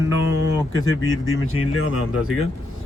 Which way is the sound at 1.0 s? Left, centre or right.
Left.